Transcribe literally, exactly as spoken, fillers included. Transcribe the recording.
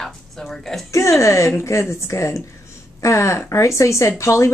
Out, so we're good. Good, good. That's good. Uh, all right. So you said Polly.